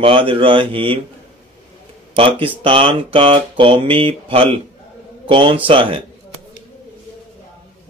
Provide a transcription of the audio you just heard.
रहीम। पाकिस्तान का कौमी फल कौन सा है?